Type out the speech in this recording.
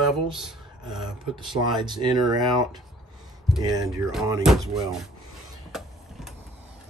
Levels, put the slides in or out, and your awning as well.